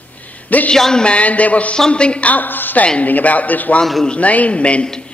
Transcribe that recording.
This young man, there was something outstanding about this one whose name meant